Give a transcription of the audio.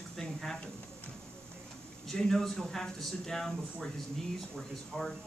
Thing happen. Jay knows he'll have to sit down before his knees or his heart.